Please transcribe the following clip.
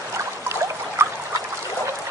(no speech)